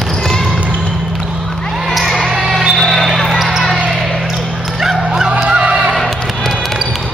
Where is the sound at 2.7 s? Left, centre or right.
Centre.